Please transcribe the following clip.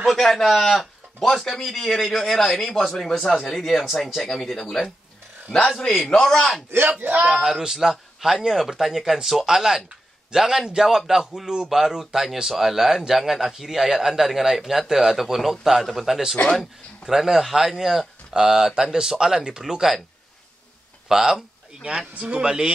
Merupakan bos kami di Radio Era ini, bos paling besar sekali, dia yang sign cheque kami tiap bulan. Nazri Noran. Yep. Kita haruslah hanya bertanyakan soalan. Jangan jawab dahulu baru tanya soalan. Jangan akhiri ayat anda dengan ayat penyata ataupun nokta ataupun tanda seruan kerana hanya tanda soalan diperlukan. Faham? Ingat, siku balik.